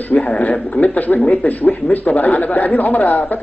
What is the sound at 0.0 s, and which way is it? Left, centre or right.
Speech, left.